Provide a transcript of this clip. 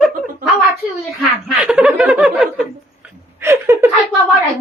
เพราะว่าชีวิตห่างห่าง ใครว่าว่าได้